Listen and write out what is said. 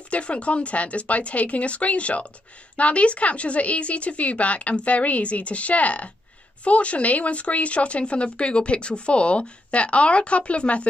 Different content is by taking a screenshot. Now these captures are easy to view back and very easy to share. Fortunately, when screenshotting from the Google Pixel 4, there are a couple of methods.